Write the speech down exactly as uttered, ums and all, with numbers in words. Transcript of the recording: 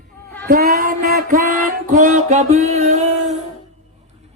ธนาคารโคกระบือ